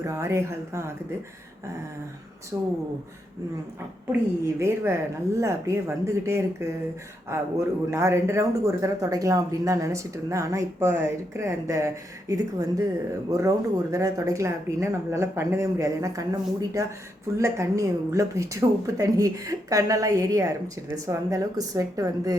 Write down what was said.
ஒரு 6:15 தான் ஆகுது. ஸோ அப்படி வேர்வை நல்லா அப்படியே வந்துக்கிட்டே இருக்குது. நான் 2 ரவுண்டுக்கு ஒரு தடவை துடைக்கலாம் அப்படின்னு தான் நினச்சிட்டு இருந்தேன். ஆனால் இப்போ இருக்கிற அந்த இதுக்கு வந்து ஒரு ரவுண்டுக்கு ஒரு தடவை துடைக்கலாம் அப்படின்னா நம்மளால் பண்ணவே முடியாது. ஏன்னா கண்ணை மூடிட்டா ஃபுல்லாக தண்ணி உள்ளே போயிட்டு உப்பு தண்ணி கண்ணெல்லாம் எரிய ஆரம்பிச்சிடுது. ஸோ அந்தளவுக்கு ஸ்வெட்டு வந்து.